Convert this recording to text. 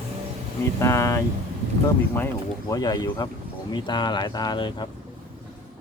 มีตา เพิ่มอีกไหมโอ้โหหัวใหญ่อยู่ครับโอ้โหมีตาหลายตาเลยครับ